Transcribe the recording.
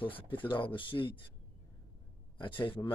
Close to $50 a sheet. I changed my mind.